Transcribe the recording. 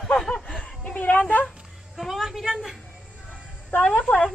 ¿Y Miranda? ¿Cómo vas, Miranda? ¿Todavía puedes,